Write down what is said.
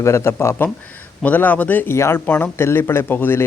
விவரத்தை பார்ப்போம். முதலாவது யாழ்ப்பாணம் தெல்லிப்பளை பகுதியில்.